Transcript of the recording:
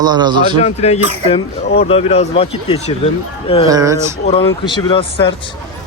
Allah razı olsun. Arjantin'e gittim. Orada biraz vakit geçirdim. Evet. Oranın kışı biraz sert.